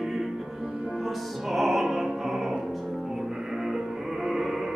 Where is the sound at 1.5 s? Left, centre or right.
Centre.